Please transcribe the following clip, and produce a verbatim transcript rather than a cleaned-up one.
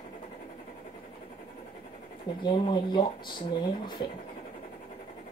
Yeah, my yacht's name, I think.